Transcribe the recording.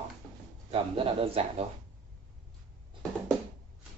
Cầm rất là đơn giản thôi.